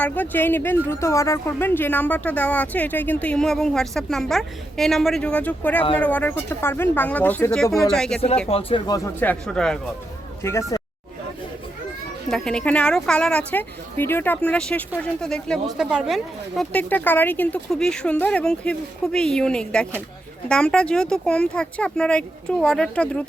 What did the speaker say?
Cargo যেই নেবেন দ্রুত অর্ডার করবেন। যে নাম্বারটা দেওয়া আছে এটাই কিন্তু ইমো এবং হোয়াটসঅ্যাপ নাম্বার। এই নাম্বারে যোগাযোগ করে আপনারা অর্ডার করতে পারবেন বাংলাদেশের যে কোনো জায়গা থেকে। ফলসের গজ হচ্ছে 100 টাকা গজ, ঠিক আছে। দেখেন এখানে আরও কালার আছে, ভিডিওটা আপনারা শেষ পর্যন্ত দেখলে বুঝতে পারবেন। প্রত্যেকটা কালারই কিন্তু খুবই সুন্দর এবং খুবই ইউনিক। দেখেন দামটা যেহেতু কম থাকছে, আপনারা একটু অর্ডারটা দ্রুত।